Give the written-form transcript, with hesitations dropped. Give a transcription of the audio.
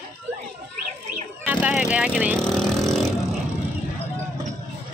आता है गया कि नहीं?